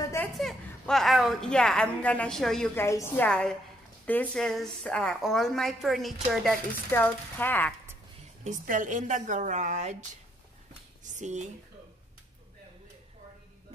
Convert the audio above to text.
That's it. Well, oh, yeah, I'm gonna show you guys. Yeah, this is all my furniture that is still packed. It's still in the garage. See?